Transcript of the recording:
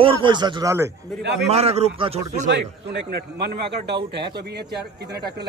और कोई सच डाले हमारा ग्रुप का छोड़ के। सुन भाई, सुन एक मिनट, मन में अगर डाउट है तो अभी ये चार कितने ट्रैक्टर।